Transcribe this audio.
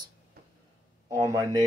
On my